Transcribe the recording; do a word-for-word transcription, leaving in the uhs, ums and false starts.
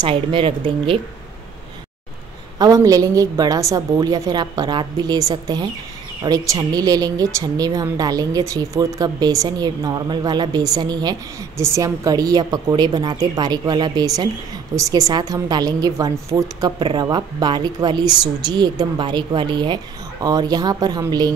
Side में रख देंगे। अब हम ले लेंगे एक बड़ा सा बोल या फिर आप परात भी ले सकते हैं और एक छन्नी ले लेंगे। छन्नी में हम डालेंगे three fourth cup बेसन। ये नॉर्मल वाला बेसन ही है जिससे हम कड़ी या पकोड़े बनाते, बारीक वाला बेसन। उसके साथ हम डालेंगे one fourth cup रवा, बारीक वाली सूजी, एकदम बारीक वाली है। और यहाँ पर हम लेंगे।